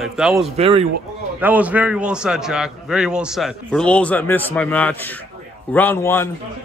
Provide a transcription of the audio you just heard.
That was very well said, Jack. Very well said. For those that missed my match, round one,